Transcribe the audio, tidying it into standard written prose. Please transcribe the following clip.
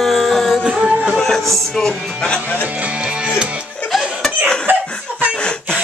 That's so bad.